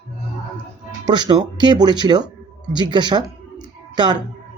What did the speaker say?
প্রশ্ন, কে বলেছিল জিজ্ঞাসা তার